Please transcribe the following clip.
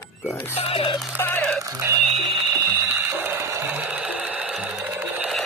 Guys.